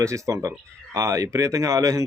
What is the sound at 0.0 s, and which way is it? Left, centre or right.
Speech, right.